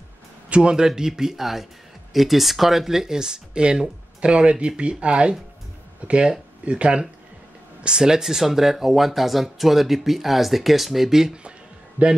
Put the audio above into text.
200 DPI. It is currently in 300 DPI. Okay, you can select 600 or 1200 DPI as the case may be. Then